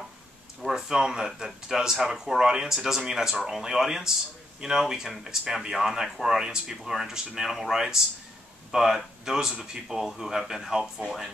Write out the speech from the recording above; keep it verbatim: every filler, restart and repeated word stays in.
We're a film that, that does have a core audience. It doesn't mean that's our only audience. You know, we can expand beyond that core audience, people who are interested in animal rights, but those are the people who have been helpful in